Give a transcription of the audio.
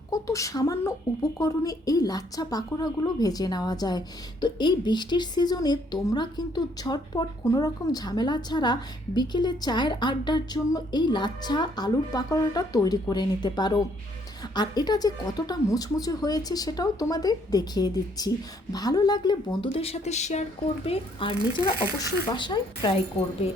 কত সামান্য উপকরণে এই লাচ্ছা পাকোড়াগুলো ভেজে নেওয়া যায়। তো এই বৃষ্টির সিজনে তোমরা কিন্তু ঝটপট কোনো রকম ঝামেলা ছাড়া বিকেলে চায়ের আড্ডার জন্য এই লাচ্ছা আলুর পাকোড়াটা তৈরি করে নিতে পারো। আর এটা যে কতটা মুচমুচে হয়েছে সেটাও তোমাদের দেখিয়ে দিচ্ছি। ভালো লাগলে বন্ধুদের সাথে শেয়ার করবে আর নিজেরা অবশ্যই বাসায় ট্রাই করবে।